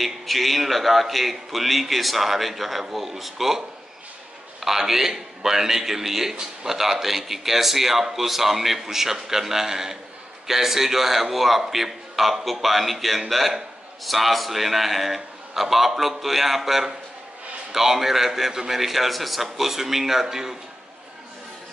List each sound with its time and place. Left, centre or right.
0.0 s a man's voice: centre